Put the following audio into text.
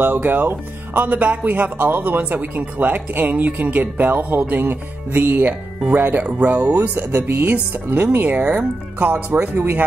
Logo. On the back, we have all of the ones that we can collect, and you can get Belle holding the red rose, the Beast, Lumiere, Cogsworth, who we have.